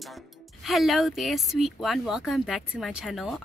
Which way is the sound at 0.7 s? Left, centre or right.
Centre.